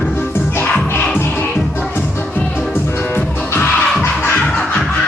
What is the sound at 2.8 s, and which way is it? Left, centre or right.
Music, left.